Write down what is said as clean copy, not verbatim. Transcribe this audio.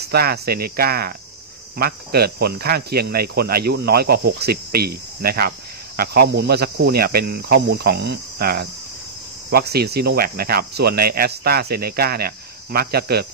ตราเซเนกา มักเกิดผลข้างเคียงในคนอายุน้อยกว่า 60 ปีนะครับข้อมูลเมื่อสักครู่เนี่ยเป็นข้อมูลของ วัคซีนซีโนแวคนะครับส่วนในแอสตราเซเนกาเนี่ยมักจะเกิด